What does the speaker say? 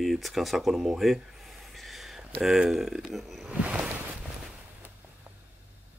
Descansar Quando Morrer.